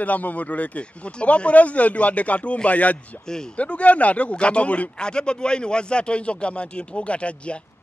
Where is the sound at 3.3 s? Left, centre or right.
Centre.